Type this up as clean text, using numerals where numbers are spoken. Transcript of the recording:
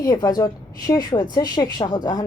হেফাজত শেষ হয়েছে শেখ শাহজাহান।